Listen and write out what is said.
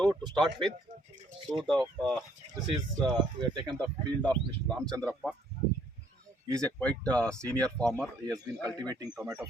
So to start with, so this is we have taken the field of Mr. Ramchandrappa. He is a quite senior farmer. He has been cultivating tomato.